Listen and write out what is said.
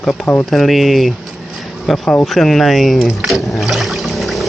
กะเพราทะเล กะเพราเครื่องใน